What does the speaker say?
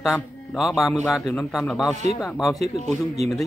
Đó, 33 triệu 500 là bao ship á, bao ship cho cô chú anh chị mình.